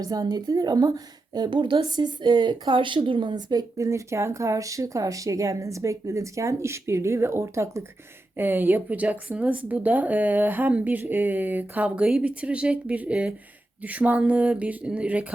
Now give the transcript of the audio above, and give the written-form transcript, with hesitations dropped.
Zannedilir ama burada siz karşı durmanız beklenirken, karşı karşıya gelmeniz beklenirken işbirliği ve ortaklık yapacaksınız. Bu da hem bir kavgayı bitirecek, bir düşmanlığı, bir rekabeti.